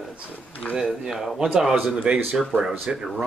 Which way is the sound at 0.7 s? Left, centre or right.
Centre.